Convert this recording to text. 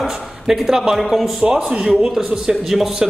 né, que trabalham como sócios de uma sociedade.